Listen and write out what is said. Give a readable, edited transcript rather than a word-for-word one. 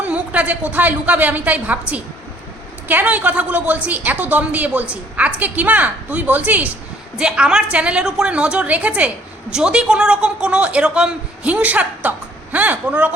মুখটা যে কোথায় লুকাবে আমি তাই ভাবছি। কেন এই কথাগুলো বলছি, এত দম দিয়ে বলছি? আজকে কিমা তুই বলছিস যে আমার চ্যানেলের উপরে নজর রেখেছে, যদি কোনো রকম কোনো এরকম হিংসাত্মক, হ্যাঁ, কোনো রকম।